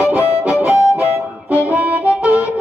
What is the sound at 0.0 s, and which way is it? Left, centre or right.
Harmonica, right.